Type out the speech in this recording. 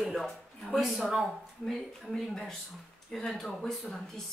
Quello, questo no. A me l'inverso. Io sento questo tantissimo.